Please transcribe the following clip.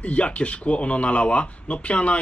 Jakie szkło ona nalała? No piana.